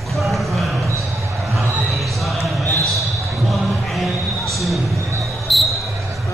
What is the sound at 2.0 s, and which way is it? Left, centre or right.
Basketball bounce, centre.